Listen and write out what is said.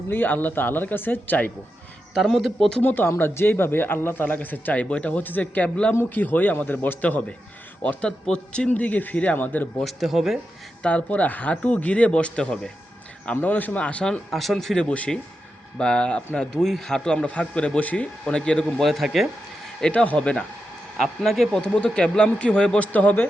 আল্লাহ তাআলার কাছে চাইব। তার মধ্যে প্রথমত আমরা যেইভাবে আল্লাহ তাআলার কাছে চাইবো, এটা হচ্ছে যে কেবলামুখী হয়ে আমাদের বসতে হবে, অর্থাৎ পশ্চিম দিকে ফিরে আমাদের বসতে হবে। তারপরে হাঁটু গিরে বসতে হবে। আমরা অনেক সময় আসন ফিরে বসি বা আপনার দুই হাঁটু আমরা ফাঁক করে বসি, অনেকে এরকম বলে থাকে, এটা হবে না। আপনাকে প্রথমত কেবলামুখী হয়ে বসতে হবে।